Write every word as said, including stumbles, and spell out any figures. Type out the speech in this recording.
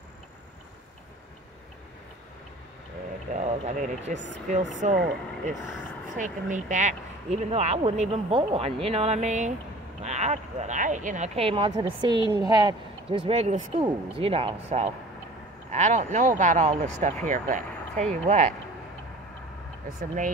There it goes. I mean, it just feels so, it's taking me back, even though I wasn't even born, you know what I mean? When I, when I, you know, came onto the scene, you had just regular schools, you know, so I don't know about all this stuff here, but I tell you what, it's amazing.